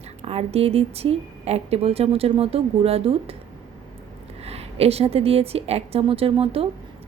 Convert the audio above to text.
আর দিয়ে দিচ্ছি 1 টেবিল চামচের মতো গুঁড়া দুধ। এর সাথে দিয়েছি 1 চামচের মতো।